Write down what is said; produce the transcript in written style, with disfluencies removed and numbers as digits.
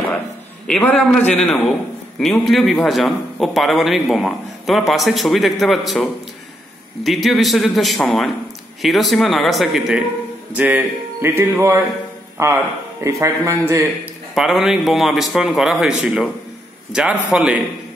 হয়। এবারে আমরা জেনে নেব নিউক্লিয় বিভাজন ও পারমাণবিক বোমা। তোমরা পাশে ছবি দেখতে পাচ্ছ, দ্বিতীয় বিশ্বযুদ্ধের সময় হিরোশিমা নাগাসাকিতে যে লিটিল বয় আর এই ফ্যাটম্যান যে পারমাণবিক বোমা বিস্ফোরণ করা হয়েছিল, যার ফলে